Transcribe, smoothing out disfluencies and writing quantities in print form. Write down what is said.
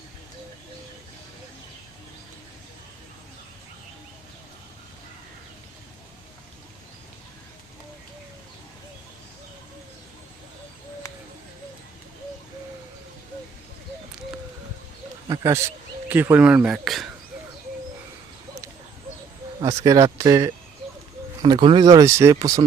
আকাশ কি পরিমাণ মেঘ। আজকে রাত্রে মানে ঘূর্ণিঝড় হয়েছে প্রচণ্ড।